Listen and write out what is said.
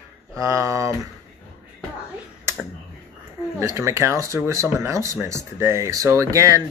Mr. McAllister with some announcements today. So again,